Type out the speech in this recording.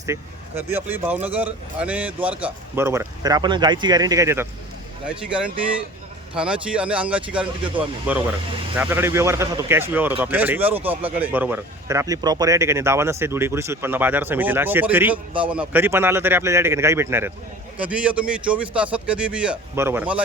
असते? खरेदी आपली भावनगर आणि द्वारका. बरोबर. तर आपण गायची गॅरंटी काय देतात? गायची गॅरंटी थानाची आणि अंगाची गॅरंटी देतो आम्ही. बरोबर. तर आपल्याकडे व्यवहार कसा होतो? कॅश व्यवहार होतो आपल्याकडे? कॅश व्यवहार होतो आपल्याकडे. बरोबर. तर आपली प्रॉपर या ठिकाणी दावा नसते धुळे कृषी उत्पन्न बाजार समितीला. हो, proper शेतकरी इथंच दावण आपली. कधी पण आलं तरी आपल्याला या ठिकाणी गाई भेटणार आहेत. कधी या तुम्ही, 24 तासात कधी बी या. तुम्हाला.